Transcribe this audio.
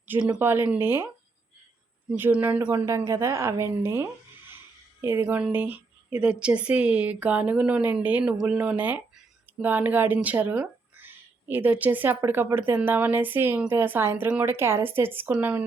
జున్ను పాలండి, జున్ను వండుకుంటాం కదా అవండి. ఇదిగోండి, ఇది వచ్చేసి గానుగ నూనె అండి, నువ్వుల నూనె గానుగ ఆడించారు. ఇది వచ్చేసి అప్పటికప్పుడు తిందామనేసి ఇంకా సాయంత్రం కూడా క్యారేజ్ తెచ్చుకున్నామండి.